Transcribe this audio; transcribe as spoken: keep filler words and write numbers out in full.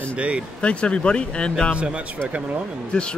Indeed. Thanks everybody, and um, Thank you so much for coming along. And just.